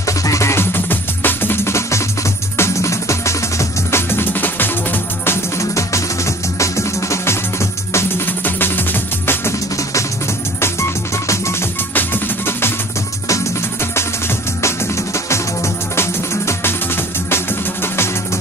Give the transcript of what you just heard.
(no speech)